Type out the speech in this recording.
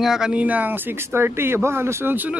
Nga kanina ang 6:30, aba halos sunod-sunod.